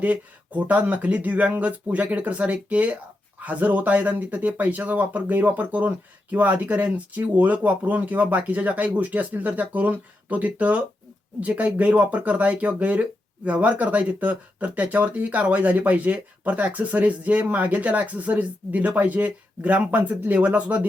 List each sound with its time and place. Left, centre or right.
0.0 s speech: centre